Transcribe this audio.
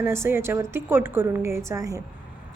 असं याच्यावरती कोट करून घ्यायचं आहे.